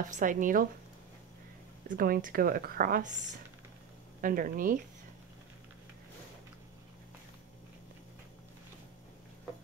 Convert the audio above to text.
Left side needle is going to go across underneath.